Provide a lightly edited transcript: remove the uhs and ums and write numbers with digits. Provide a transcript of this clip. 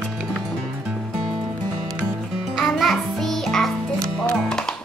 And let's see as this ball.